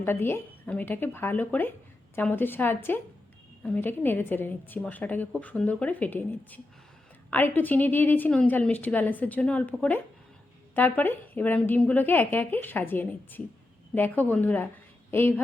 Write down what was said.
দিয়ে আমি এটাকে ভালো করে চামচের সাহায্যে আমি এটাকে নেড়ে চেড়ে নিচ্ছি, মশলাটাকে খুব সুন্দর করে ফেটিয়ে নিচ্ছি। আর একটু চিনি দিয়ে দিচ্ছি নুন ঝাল মিষ্টি ব্যালেন্সের জন্য অল্প করে। তারপরে এবার আমি ডিমগুলোকে একে একে সাজিয়ে নিচ্ছি। দেখো বন্ধুরা, এইভাবে।